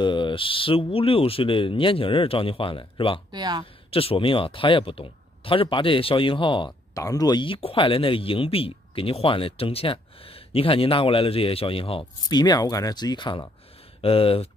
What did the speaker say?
15、16岁的年轻人找你换的，是吧？对呀。这说明啊，他也不懂，他是把这些小银毫啊当做1块的那个硬币给你换来挣钱。你看你拿过来的这些小银毫，币面我刚才仔细看了。